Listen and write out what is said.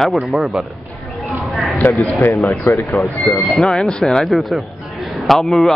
I wouldn't worry about it. I'm just paying my credit card stuff. No, I understand. I do too. I'll move.